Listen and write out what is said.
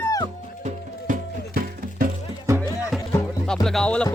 आपल्या गावाला.